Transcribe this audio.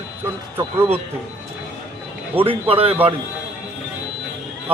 Chakraborty, boarding পাড়ায় বাড়ি।